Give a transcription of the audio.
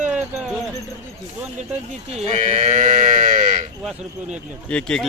2 litre देते, 2 litre देते, वासरू पिऊन 1 लिटर. एक एक.